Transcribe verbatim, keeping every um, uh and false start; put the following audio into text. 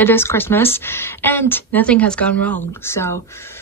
It is Christmas and nothing has gone wrong, so.